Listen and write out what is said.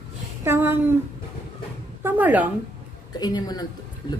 Tamang, tama lang. Kainin mo ng.